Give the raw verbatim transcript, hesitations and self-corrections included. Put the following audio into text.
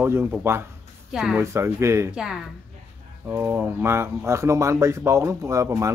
យើងប្រវាស់ជាមួយស្រូវគេ ចា។ អូមកក្នុងបានបីស្បោងនោះប្រហែល។